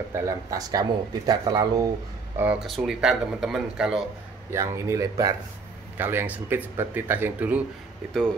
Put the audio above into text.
Dalam tas kamu tidak terlalu kesulitan teman-teman kalau yang ini lebar. Kalau yang sempit seperti tas yang dulu itu.